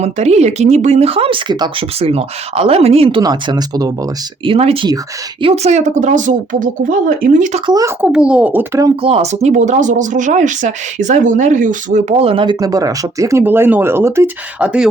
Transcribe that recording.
Коментарі, які ніби і не хамські, так щоб сильно, але мені інтонація не сподобалась, і навіть їх. І оце я так одразу поблокувала, і мені так легко було, от прям клас, от ніби одразу розгружаєшся і зайву енергію в своє поле навіть не береш. От як ніби лайно летить, а ти його.